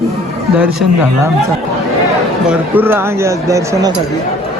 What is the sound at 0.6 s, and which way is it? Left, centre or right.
Speech, centre.